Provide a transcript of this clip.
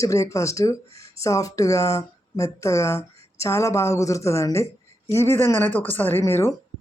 Breakfast సాఫ్ట్గా మెత్తగా చాలా బాగా కుదురుతుందండి. ఈ విధంగానైతే ఒకసారి మీరు.